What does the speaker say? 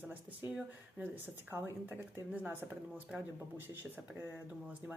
Анастасією. Мені здається, цікавий інтерактив. Не знаю, це придумала справді бабуся, чи це придумала знімальна.